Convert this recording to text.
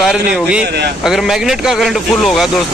नहीं होगी। अगर मैग्नेट का करंट फुल होगा दोस्तों।